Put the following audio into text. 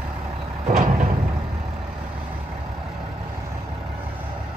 (no speech)